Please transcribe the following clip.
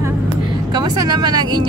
Kamusta naman ang inyong